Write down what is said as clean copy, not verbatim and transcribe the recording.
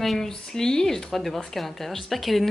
My Muesli, j'ai trop hâte de voir ce qu'il y a à l'intérieur. J'espère qu'elle est